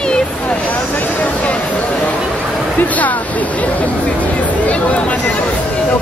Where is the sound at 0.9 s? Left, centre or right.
Left.